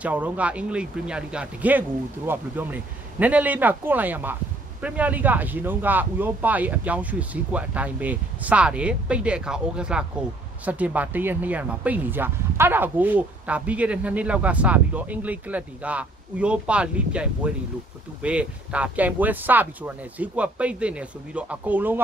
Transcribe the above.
ကြောင်တော့က အင်္ဂလိပ်ပရီးမီးယားလိက တကယ့်ကို သူတို့က ဘယ်လိုပြောမလဲ နည်းနည်းလေးမြကွန့်လိုက်ရမှာ ပရီးမီးယားလိကအရင်တုန်းက ဥရောပရဲ့အပြောင်းရွှေ့ဈေးကွက်အတိုင်းပဲစတယ်၊ ပိတ်တဲ့အခါ ဩဂတ်လကုန် စက်တင်ဘာ1ရက်2ရက်မှာပိတ်နေကြ။ အဲ့ဒါကို ဒါပြီးခဲ့တဲ့2နှစ်လောက်ကစပြီးတော့ အင်္ဂလိပ်ကလပ်တွေက ဥရောပလိပြိုင်ပွဲတွေလို့တူပဲ ဒါပြိုင်ပွဲစပြီဆိုတော့ ਨੇ ဈေးကွက်ပိတ်တဲ့နေဆိုပြီးတော့ အကုန်လုံးက